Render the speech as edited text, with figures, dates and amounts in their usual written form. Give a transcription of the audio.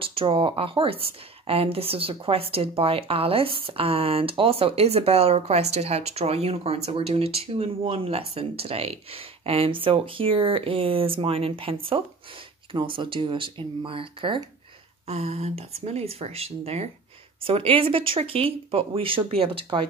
To draw a horse. And this was requested by Alice, and also Isabel requested how to draw a unicorn. So we're doing a 2-in-1 lesson today. So here is mine in pencil. You can also do it in marker, and that's Millie's version there. So it is a bit tricky, but we should be able to guide